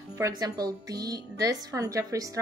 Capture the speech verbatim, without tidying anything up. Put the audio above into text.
For example, the this from Jeffree Star.